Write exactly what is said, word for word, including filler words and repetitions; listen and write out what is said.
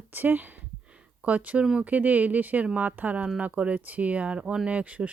হচ্ছে কচুর মুখে দিয়ে ইলিশের মাথা রান্না করেছি আর অনেক।